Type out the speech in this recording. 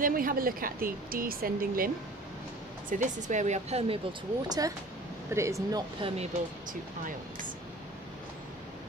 Then we have a look at the descending limb. So this is where we are permeable to water, but it is not permeable to ions.